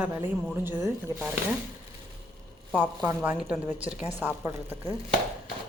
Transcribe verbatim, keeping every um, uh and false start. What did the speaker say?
வேலையும் முடிஞ்சது. இங்கே பாருங்கள், பாப்கார்ன் வாங்கிட்டு வந்து வச்சுருக்கேன் சாப்பிட்றதுக்கு.